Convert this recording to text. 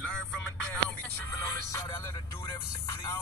Learn from a dad. I don't be tripping on this shawty, I let her do whatever she please.